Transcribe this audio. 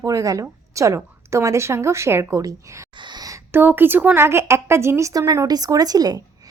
পড়ে গেল, চলো তোমাদের সঙ্গেও শেয়ার করি। তো কিছুক্ষণ আগে একটা জিনিস তোমরা নোটিস করেছিলে?